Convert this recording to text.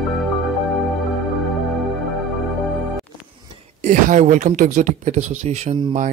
Hey, hi, welcome to Exotic Pet Association. My